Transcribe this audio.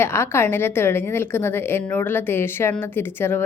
ആ കണ്ണിൽ തെളിഞ്ഞു നിൽക്കുന്നത് എന്നോടുള്ള ദേഷ്യമാണെന്ന തിരിച്ചറിവ്.